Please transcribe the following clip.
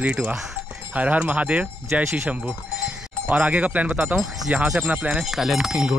Complete हुआ। हर हर महादेव, जय श्री शंभू। और आगे का प्लान बताता हूँ। यहाँ से अपना प्लान है, पहले।